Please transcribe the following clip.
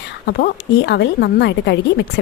അപ്പോൾ ഈ അവൽ നന്നായിട്ട് കഴുകി മിക്സിയുടെ